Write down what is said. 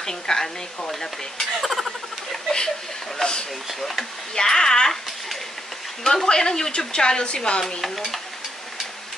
Aking kaano eh, collab eh. Collaboration. Yeah! Gawin ko kaya ng YouTube channel si Mami, no?